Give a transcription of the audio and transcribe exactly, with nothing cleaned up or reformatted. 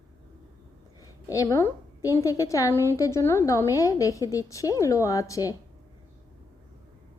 এবং তিন থেকে চার মিনিটের জন্য দমে রেখে দিচ্ছি লো আঁচে।